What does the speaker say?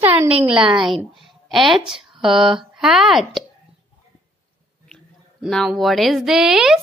Standing line. H, H, hat. Now what is this?